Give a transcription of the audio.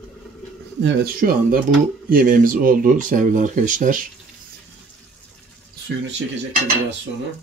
Evet, şu anda bu yemeğimiz oldu sevgili arkadaşlar. Suyunu çekecektir biraz sonra.